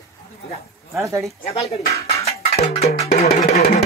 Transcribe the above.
மேல தடி. மேல தடி.